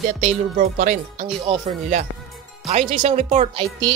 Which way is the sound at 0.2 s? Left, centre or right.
Right.